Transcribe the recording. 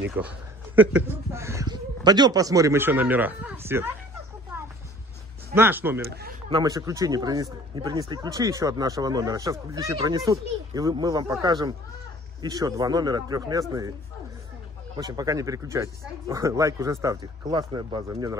Пойдем посмотрим еще номера. Свет. Наш номер. Нам еще ключи не принесли ключи еще от нашего номера. Сейчас ключи пронесут, и мы вам покажем еще два номера трехместные. В общем, пока не переключайтесь. Лайк уже ставьте. Классная база, мне нравится.